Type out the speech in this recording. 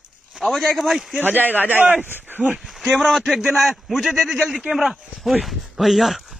आ जाएगा भाई, आ जाएगा, आ जाएगा। कैमरा मत फेंक देना है मुझे, दे दे जल्दी कैमरा। ओए भाई यार।